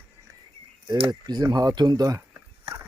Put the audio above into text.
Evet, bizim hatun da.